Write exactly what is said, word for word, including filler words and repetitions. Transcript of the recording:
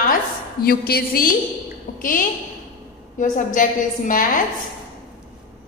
Class U K G. Okay, your subject is maths.